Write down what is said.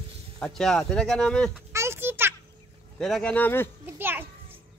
अच्छा, तेरा क्या नाम है? अर्चिता। तेरा क्या नाम है? दिव्यांश।